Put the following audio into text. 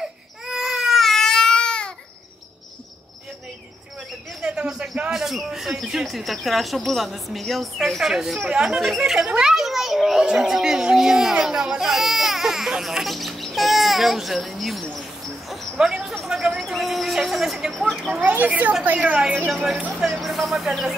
Бедное дитё, это бедная это ваша Галя, слушайте. Почему ты так хорошо была, она смеялась Так хорошо, она так, знаете, она Ну теперь же не надо. Тебя уже она не может быть. Вам не нужно было говорить об этих вещах, она сегодня куртку, говорит, подбираю. Я говорю, ну да, я говорю, мама опять.